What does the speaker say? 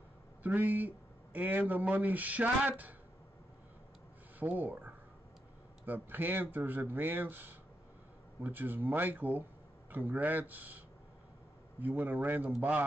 3, and the money shot. 4. The Panthers advance, which is Michael. Congrats. You win a random box.